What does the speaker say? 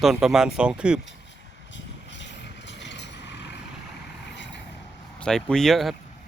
ต้นประมาณ2 คืบ ใส่ปุ๋ยเยอะครับ